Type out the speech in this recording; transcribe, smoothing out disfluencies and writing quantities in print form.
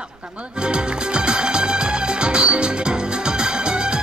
Cảm ơn.